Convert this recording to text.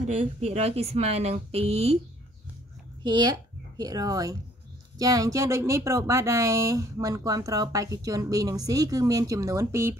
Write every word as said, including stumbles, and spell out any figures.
ឬភាគរយគឺស្មើនឹងពីរភាគភាគរយចាអញ្ចឹងដូចនេះប្រូបាដែលមិនគាំទ្របេក្ខជន B និង C គឺមានចំនួនពីរ។